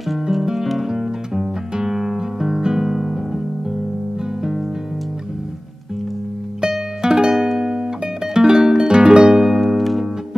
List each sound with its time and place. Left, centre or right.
0.1 s music: centre
0.7 s guitar: centre
6.6 s music: centre
9.6 s music: centre